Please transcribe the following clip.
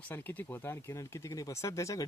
नुकसान किती होतं आणखी आणि किती नाही, पण सध्याच्या घडी.